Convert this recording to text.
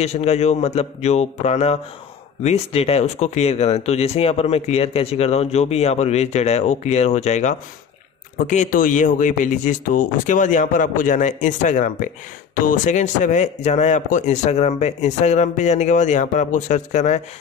का जो मतलब जो पुराना वेस्ट डेटा है उसको क्लियर करना है। तो जैसे यहाँ पर मैं क्लियर कैश करता हूँ, जो भी यहाँ पर वेस्ट डेटा है वो क्लियर हो जाएगा। ओके, तो ये हो गई पहली चीज़। तो उसके बाद यहाँ पर आपको जाना है इंस्टाग्राम पे। तो सेकंड स्टेप है, जाना है आपको इंस्टाग्राम पे। इंस्टाग्राम पे जाने के बाद यहाँ पर आपको सर्च करना है।